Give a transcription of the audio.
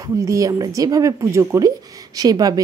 ফুল দিয়ে আমরা যেভাবে পুজো করি সেইভাবে।